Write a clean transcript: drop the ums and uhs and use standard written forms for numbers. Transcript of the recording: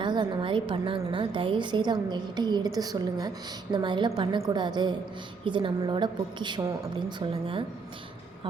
அந்த மாதிரி பண்ணாங்கன்னா தயவுசெய்து அவங்கக்கிட்ட எடுத்து சொல்லுங்கள், இந்த மாதிரிலாம் பண்ணக்கூடாது, இது நம்மளோட பொக்கிஷம் அப்படின்னு சொல்லுங்கள்.